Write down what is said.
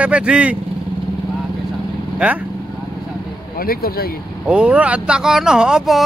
Pedi? Hah? Kondektur saiki. Ora takono apa?